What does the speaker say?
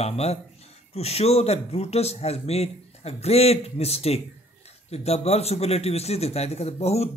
Grammar to show that Brutus has made a great mistake. तो double superlative इसलिए देता है, दिखाता बहुत।